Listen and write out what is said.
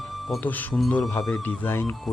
কত সুন্দরভাবে ডিজাইন।